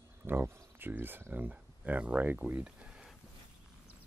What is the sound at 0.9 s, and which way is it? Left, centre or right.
Speech, right.